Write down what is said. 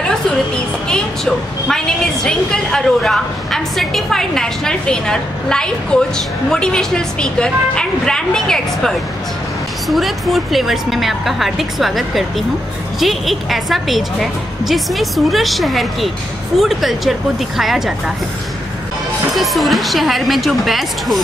Hello Suratis, केम छो? My name is Rinkal Arora. I am certified national trainer, life coach, motivational speaker and branding expert. Surat food flavours में मैं आपका हार्दिक स्वागत करती हूँ। ये एक ऐसा पेज है जिसमें सूरत शहर के फूड कल्चर को दिखाया जाता है। जैसे सूरत शहर में जो बेस्ट हो,